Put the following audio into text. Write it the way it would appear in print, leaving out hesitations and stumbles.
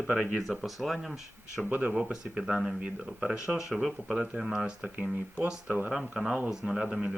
Перейдіть за посиланням, що буде в описі під даним відео. Перейшовши, ви попадете на ось такий мій пост телеграм-каналу "З нуля до мільйона".